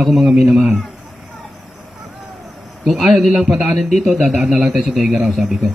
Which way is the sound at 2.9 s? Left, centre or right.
Centre.